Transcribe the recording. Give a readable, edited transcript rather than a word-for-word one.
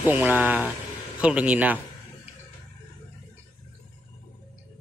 Cùng là không được nghìn nào.